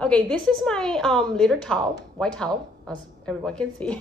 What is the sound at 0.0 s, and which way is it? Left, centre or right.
A woman's voice, centre.